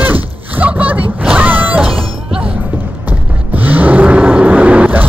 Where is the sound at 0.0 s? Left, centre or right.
Right.